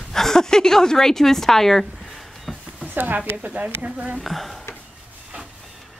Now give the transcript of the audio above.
He goes right to his tire. I'm so happy I put that in here for him.